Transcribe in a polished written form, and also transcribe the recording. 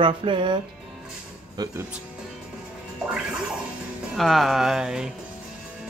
Rufflet. Oops. Hi.